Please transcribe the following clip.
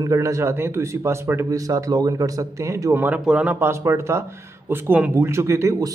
करना चाहते हैं तो इसी पासवर्ड के साथ लॉगिन कर सकते हैं। जो हमारा पुराना पासवर्ड था उसको हम भूल चुके थे, उस।